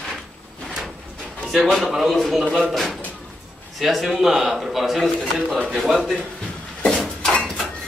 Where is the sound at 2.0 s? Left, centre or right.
Centre.